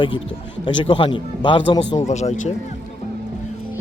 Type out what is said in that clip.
Egiptu. Także kochani, bardzo mocno uważajcie.